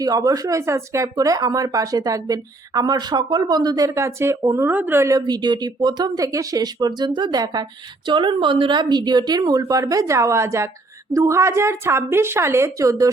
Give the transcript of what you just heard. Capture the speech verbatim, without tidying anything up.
অবশ্যই সাবস্ক্রাইব করে আমার পাশে থাকবেন। আমার সকল বন্ধুদের কাছে অনুরোধ রইল ভিডিওটি প্রথম থেকে শেষ পর্যন্ত দেখার। চলুন বন্ধুরা, ভিডিওটির মূল পর্বে যাওয়া যাক। দু হাজার ছাব্বিশ সালে চোদ্দো।